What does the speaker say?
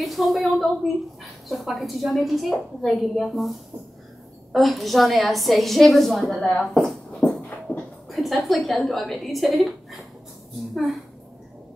Es tombée endormie. Je crois que tu dois méditer régulièrement. Oh, j'en ai assez. J'ai besoin de l'air. Peut-être qu'elle doit méditer.